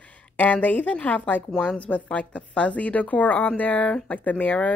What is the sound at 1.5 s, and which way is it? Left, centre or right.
Speech, left.